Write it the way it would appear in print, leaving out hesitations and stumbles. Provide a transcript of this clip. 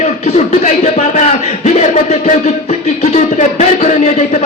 কিছু ঢুকাইতে পারবে না, দিনের মধ্যে কেউ কিছু থেকে বের করে নিয়ে যেতে।